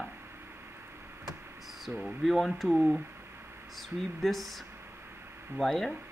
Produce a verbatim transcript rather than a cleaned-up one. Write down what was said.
So we want to sweep this wire.